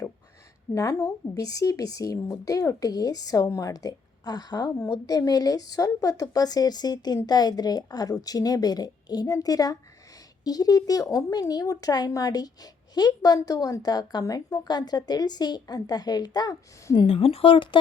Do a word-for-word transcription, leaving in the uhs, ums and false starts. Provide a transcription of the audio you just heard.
ನಾನು ಬಿಸಿ ಬಿಸಿ ಮುದ್ದೆಯೊಟ್ಟಿಗೆ ಸರ್ವ್ ಮಾಡಿದೆ. ಆಹಾ, ಮುದ್ದೆ ಮೇಲೆ ಸ್ವಲ್ಪ ತುಪ್ಪ ಸೇರಿಸಿ ತಿಂತಾಯಿದ್ರೆ ಆ ರುಚಿನೇ ಬೇರೆ. ಏನಂತೀರಾ? ಈ ರೀತಿ ಒಮ್ಮೆ ನೀವು ಟ್ರೈ ಮಾಡಿ ಹೇಗೆ ಬಂತು ಅಂತ ಕಮೆಂಟ್ ಮುಖಾಂತರ ತಿಳಿಸಿ ಅಂತ ಹೇಳ್ತಾ ನಾನು ಹೊರಡ್ತಾ.